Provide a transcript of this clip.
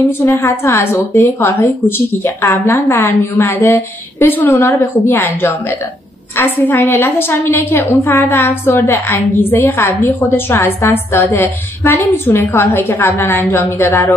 می‌تونه حتی از عهده کارهای کوچیکی که قبلا برمی اومده بتونه اونا رو به خوبی انجام بده. اصلی ترین علتش هم اینه که اون فرد افسرده انگیزه قبلی خودش رو از دست داده و نمی‌تونه کارهایی که قبلا انجام می‌داده رو.